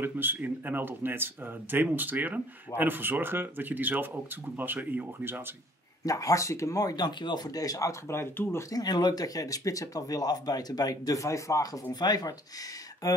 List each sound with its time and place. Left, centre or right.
0.0 s speech: right
6.0 s speech: left
8.6 s speech: left
11.9 s speech: left